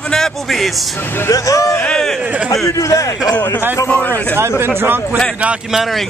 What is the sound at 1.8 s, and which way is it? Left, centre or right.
Speech, centre.